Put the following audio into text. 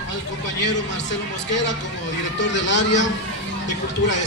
Al compañero Marcelo Mosquera como director del área de Cultura.